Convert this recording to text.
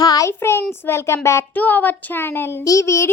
Hi friends, welcome back to our channel. ఈ video.